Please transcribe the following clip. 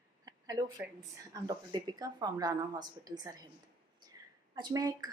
Hello friends, I am Doctor Deepika from Rana Hospital Sirhind. आज मैं एक